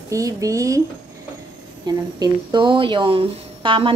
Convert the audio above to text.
TV. Yan ang pinto. Yung kama.